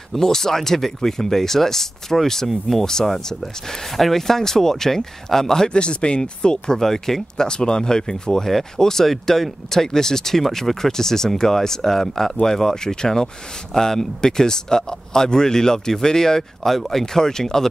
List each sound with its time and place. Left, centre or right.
0.1 s speech: centre
5.7 s speech: left
6.8 s speech: centre
7.4 s speech: left